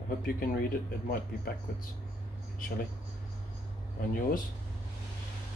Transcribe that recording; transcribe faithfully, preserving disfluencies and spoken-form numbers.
I hope you can read it. It might be backwards, actually, on yours.